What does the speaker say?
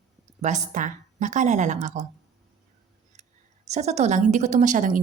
Basta, nakalala lang ako. Sa totoo lang, hindi ko to masyadong.